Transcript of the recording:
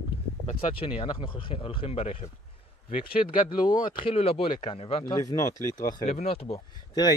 בצד שני, אנחנו הולכים ברכב. וכשהתגדלו, התחילו לבוא לכאן, הבנת? לבנות, להתרחב. לבנות בו. תראה,